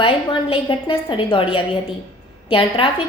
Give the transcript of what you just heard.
Van લઈ ઘટના સ્થળે દોડી આવી હતી. ત્યાં ટ્રાફિક